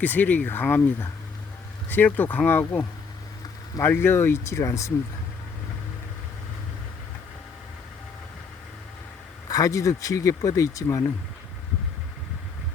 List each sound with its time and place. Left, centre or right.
0.0 s speech: left
3.8 s speech: left
9.5 s speech: left